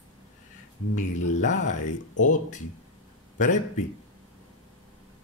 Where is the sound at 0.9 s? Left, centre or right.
Left.